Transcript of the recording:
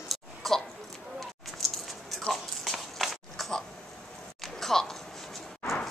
Clock. Clock. Clock. Clock.